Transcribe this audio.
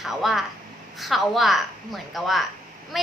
ค่ะว่าเขาอะเหมือนกับว่าไม่